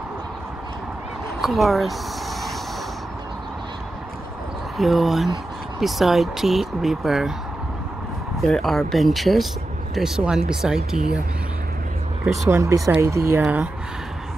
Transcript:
Cars. Yun. Beside the river. There are benches. There's one beside the.